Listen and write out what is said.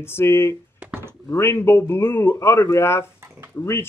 It's a Rainbow Blue autograph.